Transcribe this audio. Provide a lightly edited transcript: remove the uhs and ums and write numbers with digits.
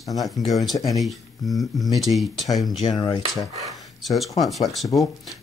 And that can go into any MIDI tone generator. So it's quite flexible.